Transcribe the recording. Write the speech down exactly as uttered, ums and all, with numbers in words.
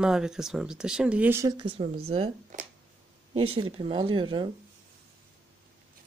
Mavi kısmımızda. Şimdi yeşil kısmımızı, yeşil ipimi alıyorum.